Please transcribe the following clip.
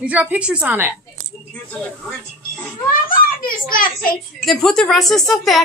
You draw pictures on it. Then put the rest of the stuff back.